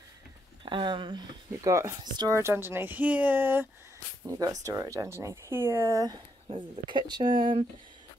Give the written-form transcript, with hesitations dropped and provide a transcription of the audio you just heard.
You've got storage underneath here, and you've got storage underneath here. This is the kitchen.